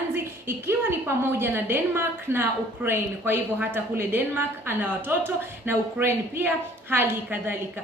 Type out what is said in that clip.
Ikiwa ni pamoja na Denmark na Ukraine. Kwa hivyo hata kule Denmark ana watoto na Ukraine pia hali kadhalika.